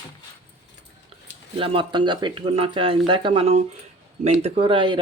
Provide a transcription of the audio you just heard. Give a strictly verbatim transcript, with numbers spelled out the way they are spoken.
ఇలా మొత్తంగా పెట్టుకున్నాక ఇందాక మనం మెంతికూర.